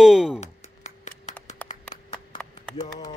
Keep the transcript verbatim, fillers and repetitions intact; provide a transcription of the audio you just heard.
야.